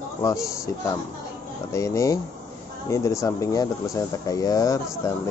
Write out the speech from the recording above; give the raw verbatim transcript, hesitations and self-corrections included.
Los hitam seperti ini. Ini dari sampingnya ada tulisannya Tag Heuer stainless.